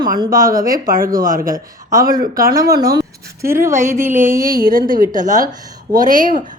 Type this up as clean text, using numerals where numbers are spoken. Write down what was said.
அன்பாகவே பழகுவார்கள். அவள் கணவனும் சிறு வயதிலேயே இறந்து விட்டதால் ஒரே